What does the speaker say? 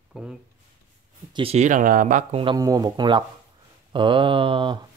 Cũng chia sẻ rằng là bác cũng đã mua một con lọc ở.